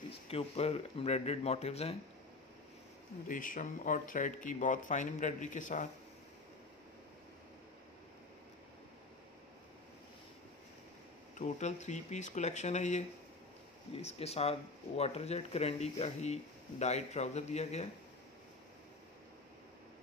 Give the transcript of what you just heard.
इसके ऊपर embroidered motives हैं, रेशम और थ्रेड की बहुत फाइन एम्ब्रॉयडरी के साथ। Total 3 piece collection है ये। इसके साथ वाटर जेट करंडी का ही डाइट ट्राउज़र दिया गया है।